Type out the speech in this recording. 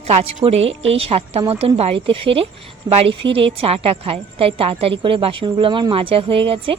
কাজ করে এই 7টা মতন বাড়িতে ফিরে চাটা খায়, তাই তাড়াতাড়ি করে বাসনগুলো আমার মাজা হয়ে গেছে।